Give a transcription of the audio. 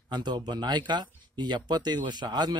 ಅಂತ ಒಬ್ಬ ನಾಯಕ ಈ 75 ವರ್ಷ ಆದ್ಮೇಲೆ.